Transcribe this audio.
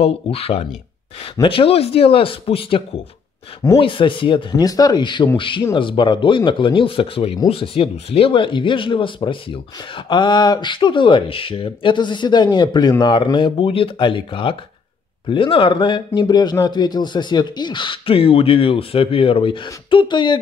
Ушами. Началось дело с пустяков. Мой сосед, не старый еще мужчина с бородой, наклонился к своему соседу слева и вежливо спросил: «А что, товарищи, это заседание пленарное будет, али как?» «Пленарное», – небрежно ответил сосед. «Ишь ты», – удивился первый. «Тут-то я